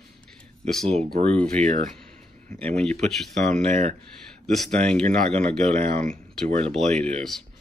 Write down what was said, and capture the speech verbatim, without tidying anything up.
This little groove here, and when you put your thumb there, this thing, you're not gonna go down to where the blade is.